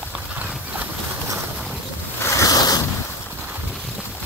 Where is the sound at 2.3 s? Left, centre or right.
Left.